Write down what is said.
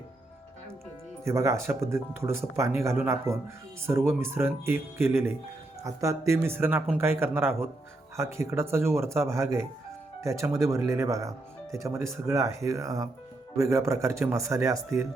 हे बघा, अशा पद्धतीने थोडंसं पाणी घालून आपण सर्व मिश्रण एक केलेले. आता ते मिश्रण आपण काय करणार आहोत, हा खेकडाचा जो वरचा भाग आहे त्याच्यामध्ये भरलेले बघा, त्याच्यामध्ये सगळं आहे. वेगळ्या प्रकारचे मसाले असतील.